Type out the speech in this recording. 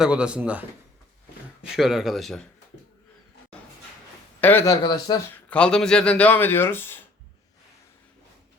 Odasında. Şöyle arkadaşlar. Evet arkadaşlar, kaldığımız yerden devam ediyoruz.